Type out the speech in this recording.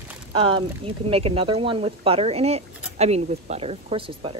You can make another one with butter in it. I mean, with butter, of course there's butter.